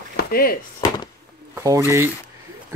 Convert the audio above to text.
This. Colgate.